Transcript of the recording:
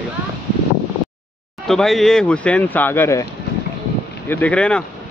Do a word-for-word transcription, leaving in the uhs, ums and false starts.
तो भाई ये हुसैन सागर है, ये देख रहे हैं ना।